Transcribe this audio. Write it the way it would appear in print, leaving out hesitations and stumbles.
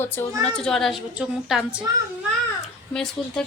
হচ্ছে, ওর মনে হচ্ছে জ্বর আসবে, চোখ মুখ টানছে। মেয়ে স্কুল থেকে।